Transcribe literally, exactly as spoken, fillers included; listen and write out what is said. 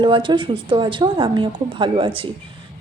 আছো, সুস্থ আছো, আর আমিও খুব ভালো আছি।